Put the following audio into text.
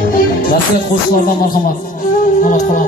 Dáslep qosıqlardan marhamat. Marhamat.